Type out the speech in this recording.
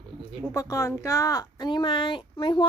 อุปกรณ์ก็อันนี้ไม้หัว